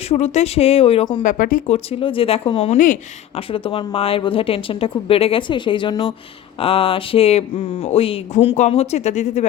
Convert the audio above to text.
শুরুতে সে ওই রকম ব্যাপারটি করছিল যে দেখো মামুনি, আসলে তোমার মায়ের বোধহয় টেনশনটা খুব বেড়ে গেছে, সেই জন্য সে ওই ঘুম কম হচ্ছে ইত্যাদি ইত্যাদি।